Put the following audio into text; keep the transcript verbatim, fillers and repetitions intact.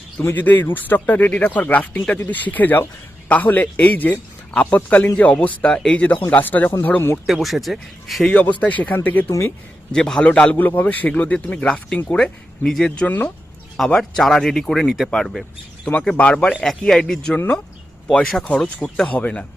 তুমি যদি এই রুটস্টকটা রেডি রাখো আর গ্রাফটিংটা যদি শিখে যাও, তাহলে এই যে আপৎকালীন যে অবস্থা, এই যে যখন গাছটা যখন ধরো মরতে বসেছে, সেই অবস্থায় সেখান থেকে তুমি যে ভালো ডালগুলো পাবে সেগুলো দিয়ে তুমি গ্রাফটিং করে নিজের জন্য আবার চারা রেডি করে নিতে পারবে। তোমাকে বারবার একই আইডির জন্য পয়সা খরচ করতে হবে না।